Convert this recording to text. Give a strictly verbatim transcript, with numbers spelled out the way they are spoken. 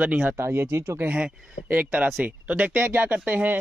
नहीं आता। ये जीत चुके हैं एक तरह से। तो देखते हैं क्या करते हैं।